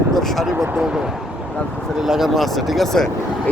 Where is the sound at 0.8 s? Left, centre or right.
Centre.